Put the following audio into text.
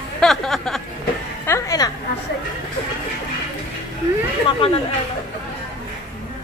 Hah, enak? Makanan enak.